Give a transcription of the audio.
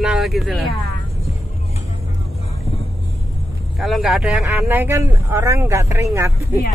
Gitu loh. Iya. Kalau nggak ada yang aneh kan orang nggak teringat. Iya.